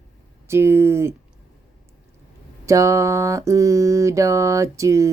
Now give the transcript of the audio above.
จืด จออือดอจื